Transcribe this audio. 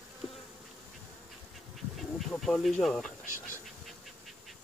Bunu toparlayacak arkadaşlar.